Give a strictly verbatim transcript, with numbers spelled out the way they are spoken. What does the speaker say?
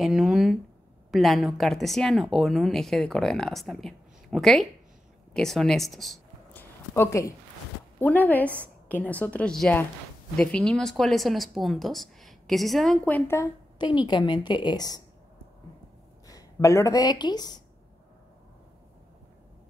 En un plano cartesiano o en un eje de coordenadas también, ¿ok? Que son estos. Ok, una vez que nosotros ya definimos cuáles son los puntos, que si se dan cuenta, técnicamente es valor de X.